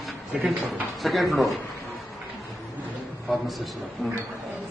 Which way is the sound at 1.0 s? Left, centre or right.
Centre.